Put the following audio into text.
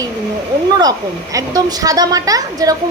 অন্যরকম, একদম সাদা মাটা যেরকম।